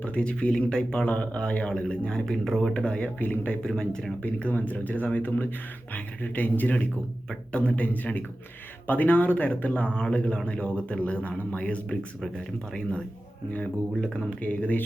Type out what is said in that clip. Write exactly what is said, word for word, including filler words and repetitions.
പ്രത്യേകിച്ച് feeling type ആള ആയ ആളുകൾ. ഞാനിപ്പോൾ ഇൻട്രോവേർട്ടഡ് ആയ ഫീലിംഗ് ടൈപ്പ് ഒരു മനുഷ്യനാണ്. അപ്പോൾ എനിക്കത് മനസ്സിലാവും. ചില സമയത്ത് നമ്മൾ ഭയങ്കരമായിട്ട് ടെൻഷൻ അടിക്കും, പെട്ടെന്ന് ടെൻഷൻ അടിക്കും. പതിനാറ് തരത്തിലുള്ള ആളുകളാണ് ലോകത്തുള്ളതെന്നാണ് മയേഴ്സ് ബ്രിഗ്സ് പ്രകാരം പറയുന്നത്. ഗൂഗിളിലൊക്കെ നമുക്ക് ഏകദേശം.